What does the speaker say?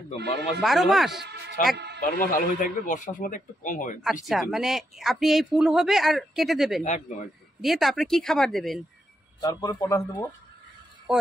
একদম 12 মাস। 12 মাস? 12 মাস আলো হয়ে থাকবে, বর্ষার সময় একটু কম হবে। আচ্ছা, মানে আপনি এই ফুল হবে আর কেটে দেবেন? একদম একদম। দিয়ে তারপরে কি খাবার দেবেন? তারপরে পটাশ দেবো। ও।